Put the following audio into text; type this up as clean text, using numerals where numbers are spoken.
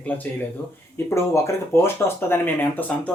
Declare చేయలేదు. ఇప్పుడు ఒకరికి పోస్ట్ వస్తుందని మేము ఎంత.